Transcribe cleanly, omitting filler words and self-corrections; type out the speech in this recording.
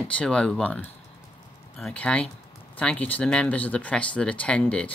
201. Okay. Thank you to the members of the press that attended.